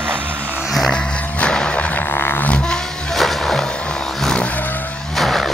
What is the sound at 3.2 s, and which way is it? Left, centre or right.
Music, centre.